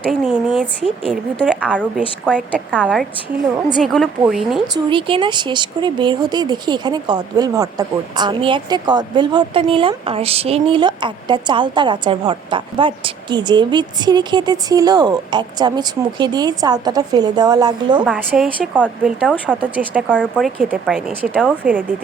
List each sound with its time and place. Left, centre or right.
0.1 s speech: centre
4.7 s speech: right
18.0 s speech: centre
20.1 s speech: centre